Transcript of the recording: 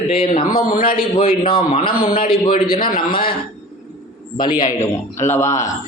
நம்ம முன்னாடி போயிட்டோம், மனம் முன்னாடி போயிடுச்சுன்னா நம்ம பலியாயிடுவோம் அல்லவா?